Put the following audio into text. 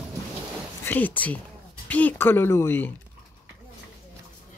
Frizzi, piccolo lui.